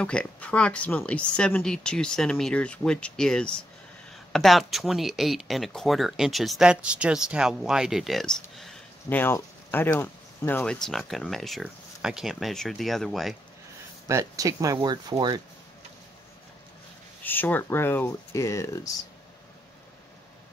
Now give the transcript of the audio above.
Okay, approximately 72 centimeters, which is about 28 1/4 inches. That's just how wide it is. Now, I don't know, it's not going to measure. I can't measure the other way. But take my word for it. Short row is